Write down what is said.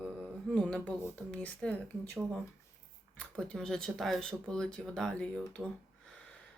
Ну, не було там ні істерик, нічого. Потім вже читаю, що полетів далі, і ото.